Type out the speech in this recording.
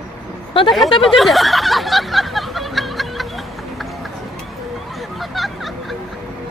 हाँ, तो खाता पे चल जा।